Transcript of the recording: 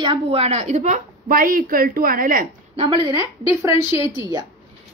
ചെയ്യാൻ പോവാണ്? ഇതിപ്പോ Y equal to ആണ് അല്ലേ? നമ്മളിതിനെ ഡിഫറൻഷിയേറ്റ് ചെയ്യുക.